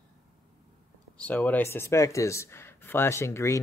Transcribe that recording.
So what I suspect is flashing green.